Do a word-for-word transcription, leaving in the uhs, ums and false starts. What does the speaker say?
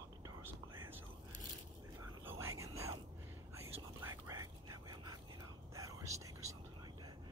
The tarsal gland, so we find a low-hanging limb. I use my black rag, that way I'm not, you know, that or a stick or something like that.